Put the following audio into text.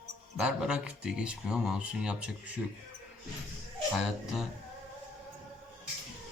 Berber Akif diye geçmiyor ama olsun, yapacak bir şey yok. Hayatta.